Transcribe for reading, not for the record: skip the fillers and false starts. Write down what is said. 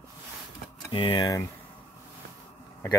And I got